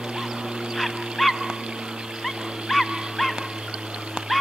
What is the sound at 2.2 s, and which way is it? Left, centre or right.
Dog, centre.